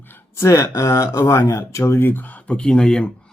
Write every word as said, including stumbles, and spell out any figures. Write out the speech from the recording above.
Це е, Ваня, чоловік покійної.